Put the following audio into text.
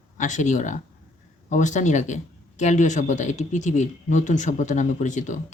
আশেরীয়রা। অবস্থান ইরাকে। ক্যালডীয় সভ্যতা, এটি পৃথিবীর নতুন সভ্যতা নামে পরিচিত।